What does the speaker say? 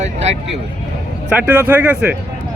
চারটে দাঁত হয়ে গেছে।